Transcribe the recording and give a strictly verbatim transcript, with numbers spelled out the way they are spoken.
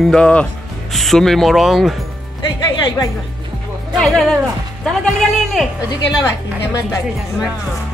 The Sumi Morung. હજુ કેટલા બાકી? એમ જ બાકી.